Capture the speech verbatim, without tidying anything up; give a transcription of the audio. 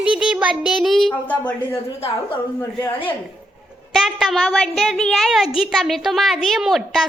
દીધી બર્થડે ની. આવતા બર્થડે જતું તો આવું કરવું, મરજે દે. તાર તમારા બર્થડે ની આવી હજી, તમે તો મારી મોટા.